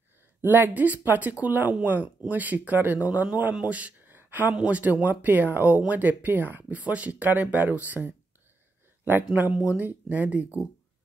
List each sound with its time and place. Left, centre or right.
0.4 s speech: right